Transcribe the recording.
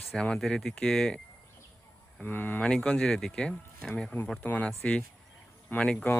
আমাদের এদিকে মানিকগঞ্জের এদিকে। আমি এখন বর্তমান আছি মানিকগঞ্জ।